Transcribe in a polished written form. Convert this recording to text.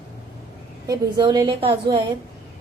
हे भिजवलेले काजू आहेत.